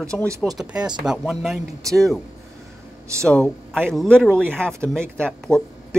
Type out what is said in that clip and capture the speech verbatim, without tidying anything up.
It's only supposed to pass about one ninety-two. So I literally have to make that port.